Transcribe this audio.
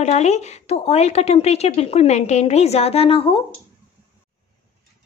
डालें तो ऑयल का टेम्परेचर बिल्कुल मेंटेन रहे, ज़्यादा ना हो।